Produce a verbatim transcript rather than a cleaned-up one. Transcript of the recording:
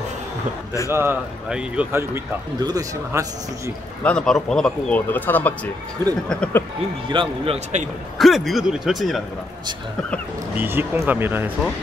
내가 만약에 이걸 가지고 있다. 그럼 너희도 씨발 하나씩 주지. 나는 바로 번호 바꾸고 너가 차단 박지. 그래, 뭐. 이건 니랑 우리랑 차이다. 그래, 너가 우리 절친이라는 거다. 미식 공감이라 해서.